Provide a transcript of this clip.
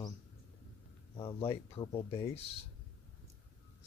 Light purple base.